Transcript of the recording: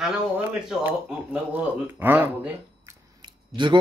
खाना होगा मिर्च वो क्या हाँ। बोलते हैं? जिसको।